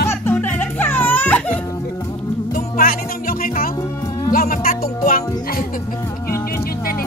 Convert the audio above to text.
ตูหน่อยนะคะ ตุงปะนี่ต้องยกให้เขา เรามาตัดตุงตวง ยืนยืนยืนเต้น.